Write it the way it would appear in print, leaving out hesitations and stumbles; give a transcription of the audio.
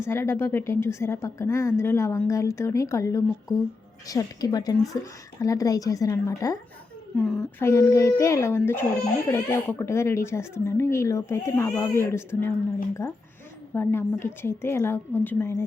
మసాలా డబ్బా పెట్టాను చూసారా పక్కన, అందులో లవంగాలతోని కళ్ళు, ముక్కు, షర్ట్కి బటన్స్ అలా ట్రై చేశాను అనమాట. ఫైనల్గా అయితే ఎలా ఉందో చూడండి. ఇక్కడైతే ఒక్కొక్కటిగా రెడీ చేస్తున్నాను. ఈ లోపు అయితే మా బాబు ఏడుస్తూనే ఉన్నాడు. ఇంకా వాడిని అమ్మకి ఇచ్చి అయితే ఎలా కొంచెం మేనేజ్.